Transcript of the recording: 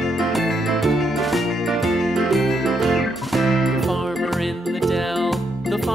The farmer in the dell, the